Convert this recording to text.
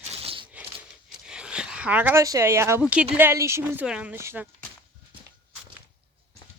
Arkadaşlar ya, bu kedilerle işimiz var anlaşılan.